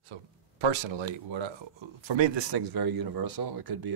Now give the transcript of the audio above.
So personally, for me, this thing's very universal. It could be